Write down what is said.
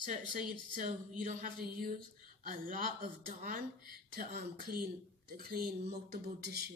So you don't have to use a lot of Dawn to clean multiple dishes.